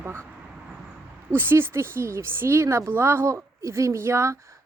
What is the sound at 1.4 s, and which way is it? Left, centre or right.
Speech, right.